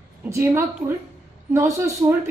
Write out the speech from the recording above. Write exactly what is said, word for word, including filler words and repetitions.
જેમાં કુલ નવસો સોળ.